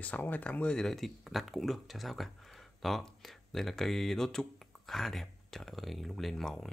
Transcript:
6 hay 80 gì đấy thì đặt cũng được, chả sao cả. Đó, đây là cây đốt trúc khá là đẹp. Trời ơi, lúc lên màu.